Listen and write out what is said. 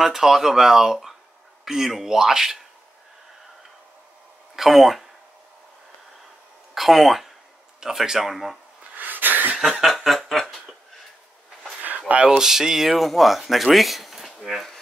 Want to talk about being watched? Come on. Come on. I'll fix that one tomorrow. I will see you, what, next week? Yeah.